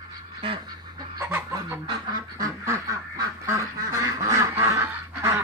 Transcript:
(no speech)